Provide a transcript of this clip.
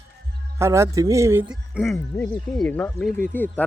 คาดว่าสิมีพิธี มีพิธีอีกเนาะมีพิธีตัด